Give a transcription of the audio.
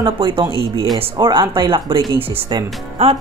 Na po itong ABS or anti-lock braking system. At